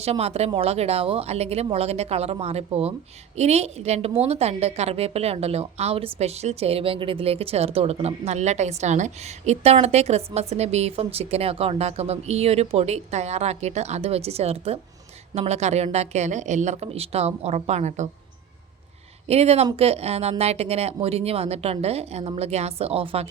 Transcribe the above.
ശേഷം മാത്രമേ മുളകിടാവൂ, അല്ലെങ്കിൽ മുളകിന്റെ കളർ മാറിപ്പോവും. ഇനി 2-3 തണ്ട് കറിവേപ്പില ഉണ്ടല്ലോ, ആ ഒരു സ്പെഷ്യൽ ചേരുവയും കൂടി ഇതിലേക്ക് ചേർത്ത് കൊടുക്കണം. നല്ല ടേസ്റ്റാണ്. ഇത്തവണത്തെ ക്രിസ്മസിന് ബീഫും ചിക്കനും ഒക്കെ ഉണ്ടാക്കുമ്പം ഈ ഒരു പൊടി തയ്യാറാക്കിയിട്ട് അത് വെച്ച് ചേർത്ത് നമ്മൾ കറി ഉണ്ടാക്കിയാൽ എല്ലാവർക്കും ഇഷ്ടമാവും, ഉറപ്പാണ് കേട്ടോ. ഇനി ഇത് നമുക്ക് നന്നായിട്ടിങ്ങനെ മൊരിഞ്ഞ് വന്നിട്ടുണ്ട്. നമ്മൾ ഗ്യാസ് ഓഫാക്കി.